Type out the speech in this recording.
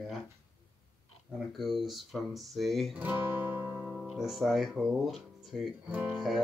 Yeah. And it goes from C, this I hold, to